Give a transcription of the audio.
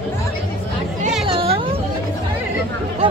Hello.